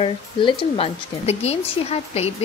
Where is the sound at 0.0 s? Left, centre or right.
Centre.